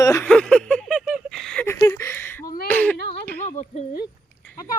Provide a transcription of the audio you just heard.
บ่แม่นพี่น้องเอ้ย เพิ่นว่าบ่ถืก เขาเจ้